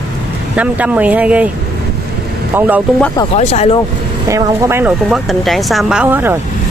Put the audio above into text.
512 GB. Còn đồ Trung Quốc là khỏi xài luôn. Em không có bán đồ Trung Quốc, tình trạng sao báo hết rồi.